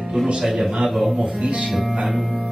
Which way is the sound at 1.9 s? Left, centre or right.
Right.